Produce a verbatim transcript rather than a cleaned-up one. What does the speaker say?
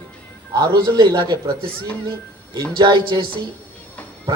ఆ రోజుల్లో ఇలాగే ప్రతి సీన్ని ఎంజాయ్ చేసి.